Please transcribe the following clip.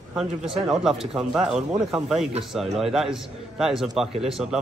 100%. I'd love to come back. I'd want to come Vegas though. Like that is a bucket list. I'd love.